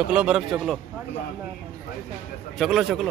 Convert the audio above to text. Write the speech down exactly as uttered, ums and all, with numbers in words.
چک لو برف، چک لو، چک لو، چک لو۔